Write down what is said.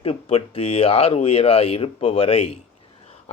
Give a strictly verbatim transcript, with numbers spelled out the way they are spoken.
கட்டுப்பட்டு ஆறு உயிராய் இருப்பவரை.